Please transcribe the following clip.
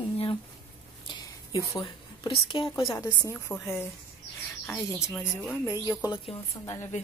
E o forro, por isso que é coisado assim, o forro é... Ai, gente, mas eu amei. E eu coloquei uma sandália vermelha.